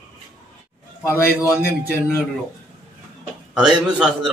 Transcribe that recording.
15 మంది చెన్నూరులో. 15 మంది స్వాతంత్ర.